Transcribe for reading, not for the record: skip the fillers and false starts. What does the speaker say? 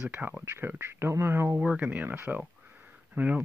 He's a college coach. Don't know how he'll work in the NFL. And I don't